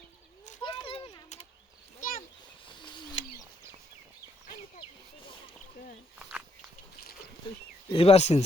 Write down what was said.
এবার।